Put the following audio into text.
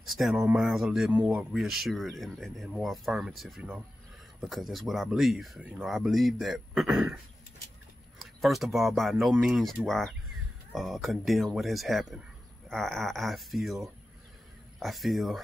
Stand on mine a little more reassured and more affirmative, you know, because that's what I believe. You know, I believe that, first of all, by no means do I condemn what has happened. I feel